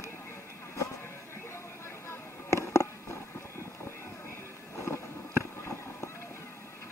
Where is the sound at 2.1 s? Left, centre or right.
Left.